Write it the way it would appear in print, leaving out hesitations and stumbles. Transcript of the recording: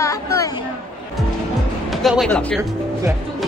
对。各位的老师，对。